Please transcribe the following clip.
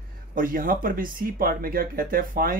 और यहाँ पर भी सी पार्ट में क्या कहता है,